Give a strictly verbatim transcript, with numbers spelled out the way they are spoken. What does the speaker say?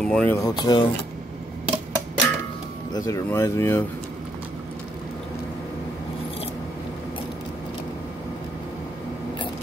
The morning of the hotel. That's what it reminds me of.